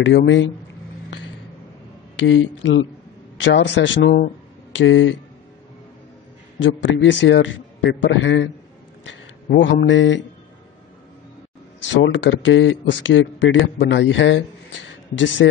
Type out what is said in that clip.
Video में कि 4 सेशनों के जो previous year paper हैं वो हमने सोल्व करके उसकी एक पीडीएफ बनाई है, जिससे।